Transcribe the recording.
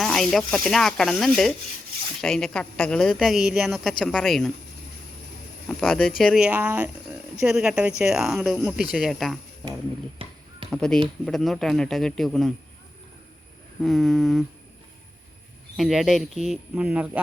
അതിന്റെ ഒപ്പത്തിനാക്കണം എന്നുണ്ട്. പക്ഷെ അതിന്റെ കട്ടകൾ തികയില്ല എന്നൊക്കെ അച്ഛൻ പറയണ്. അപ്പോൾ അത് ചെറുകട്ട വെച്ച് അങ്ങോട്ട് മുട്ടിച്ചോ ചേട്ടാ പറഞ്ഞില്ലേ. അപ്പോൾ ദേ ഇവിടെ നിന്ന് തൊട്ടാണ് കേട്ടോ കെട്ടി വെക്കണ്. അതിന്റെ ഇടയിലേക്ക് മണ്ണിറ.